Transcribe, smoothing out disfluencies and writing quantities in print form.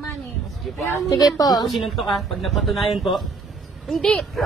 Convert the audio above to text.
Sige po ah. Sige po. Hindi po sinuntok ah. Pag napatunayan po. Hindi.